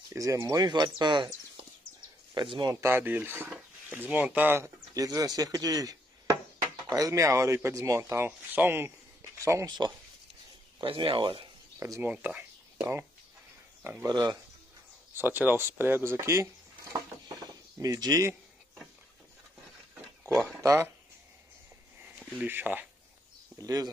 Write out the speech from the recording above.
Eles é muito enjoado para desmontar deles. Para desmontar eles é cerca de quase meia hora aí para desmontar só um só. Quase meia hora para desmontar. Então, agora só tirar os pregos aqui, medir, cortar e lixar. Beleza?